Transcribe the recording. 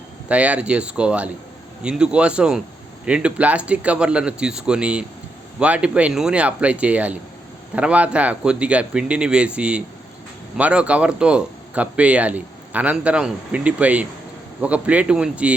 తయారు చేసుకోవాలి. ఇందుకోసం 2 ప్లాస్టిక్ కవర్లను తీసుకొని వాటిపై నూనె అప్లై చేయాలి. తర్వాత కొద్దిగా పిండిని వేసి మరో కవర్తో కప్పేయాలి. అనంతరం పిండిపై ఒక ప్లేటు ఉంచి.